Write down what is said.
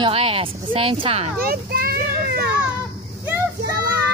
Your ass at the same time. Get down!